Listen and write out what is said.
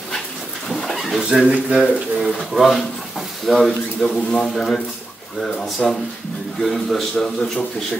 Özellikle Kur'an tilavetinde bulunan Mehmet ve Hasan gönüldaşlarımıza çok teşekkür.